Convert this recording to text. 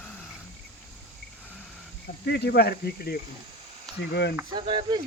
आणि पेटी बाहेर फेकली एक शिंगण. सगळं.